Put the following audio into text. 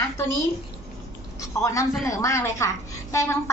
ตัวนี้ ขอนำเสนอมากเลยค่ะ ได้ทั้ง